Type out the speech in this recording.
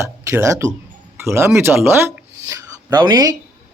खेळा तू, खेळा, मी चाललो. हा ब्राउनी.